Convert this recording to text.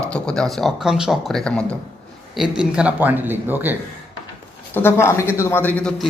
পার্থক্য দেওয়া আছে অক্ষাংশ অক্ষরেখার মধ্যে। এই তিনখানা পয়েন্ট লিখবে। ওকে, তো দেখো আমি কিন্তু তোমাদের কিন্তু